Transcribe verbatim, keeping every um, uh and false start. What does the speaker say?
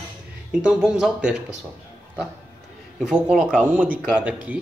Então vamos ao teste, pessoal, tá? Eu vou colocar uma de cada aqui.